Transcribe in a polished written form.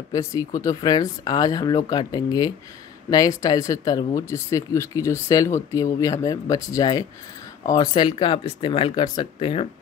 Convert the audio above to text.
पे सीखो। तो फ्रेंड्स, आज हम लोग काटेंगे नए स्टाइल से तरबूज, जिससे कि उसकी जो सेल होती है वो भी हमें बच जाए और सेल का आप इस्तेमाल कर सकते हैं।